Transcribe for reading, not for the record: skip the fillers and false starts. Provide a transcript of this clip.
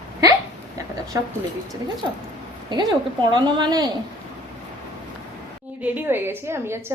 হ্যাঁ, দেখো দেখো সব খুলে দিচ্ছে, দেখেছো? ঠিক আছে, ওকে পড়ানো মানে রেডি হয়ে গেছি, আমি যাচ্ছি।